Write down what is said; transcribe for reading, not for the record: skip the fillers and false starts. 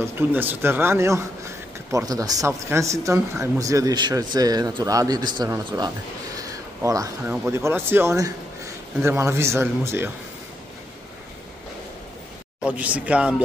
Il tunnel sotterraneo che porta da South Kensington al Museo di Scienze Naturali e di Storia Naturale. Ora faremo un po' di colazione e andremo alla visita del museo. Oggi si cambia.